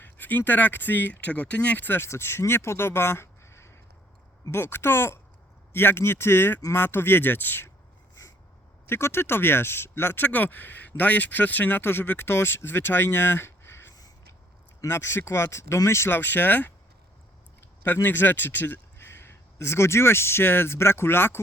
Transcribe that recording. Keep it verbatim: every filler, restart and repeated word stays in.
W interakcji, czego ty nie chcesz, co ci się nie podoba, bo kto jak nie ty ma to wiedzieć? Tylko ty to wiesz. Dlaczego dajesz przestrzeń na to, żeby ktoś zwyczajnie na przykład domyślał się pewnych rzeczy, czy zgodziłeś się z braku laku?